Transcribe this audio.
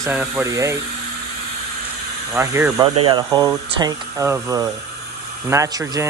748. Right here, bro, they got a whole tank of nitrogen.